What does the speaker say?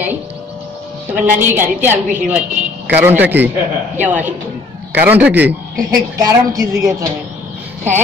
যাই, তবে নানির গাড়িতে আমি বেশিরভাগ। কারণটা কি? যাওয়া আসা করি। কারণটা কি? কারণ কি জিজ্ঞেস? হ্যাঁ।